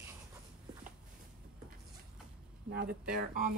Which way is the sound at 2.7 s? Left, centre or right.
Right.